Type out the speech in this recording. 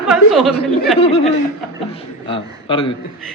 തോന്നില്ല. ആ, പറഞ്ഞു.